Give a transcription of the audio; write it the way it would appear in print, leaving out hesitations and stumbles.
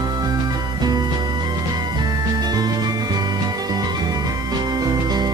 (no speech)